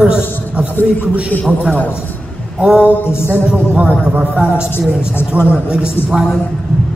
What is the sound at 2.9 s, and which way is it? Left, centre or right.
Speech, left.